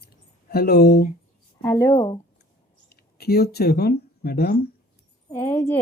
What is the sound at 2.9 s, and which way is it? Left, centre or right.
Speech, left.